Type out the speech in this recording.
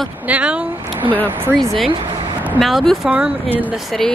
Now, oh my god, I'm freezing. Malibu Farm in the city.